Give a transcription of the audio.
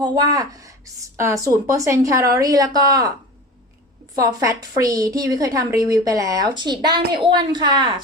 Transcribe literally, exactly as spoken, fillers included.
ราะว่า ศูนย์เปอร์เซ็นต์แคลอรี่แล้วก็ for fat free ที่วิเคยทำรีวิวไปแล้ว ฉีดได้ไม่อ้วนค่ะ